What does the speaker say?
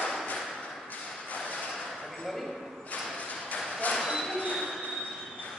Everybody?